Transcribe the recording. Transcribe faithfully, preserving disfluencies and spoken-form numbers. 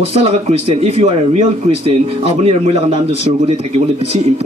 Hosa laga Christian, if you are a real Christian, আপুনি আৰু মই লগা নামটো স্বৰ্গতে থাকিবলৈ বেছি।